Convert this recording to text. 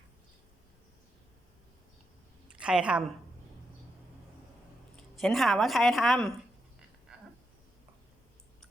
ใครทำ ฉันถามว่าใครทำ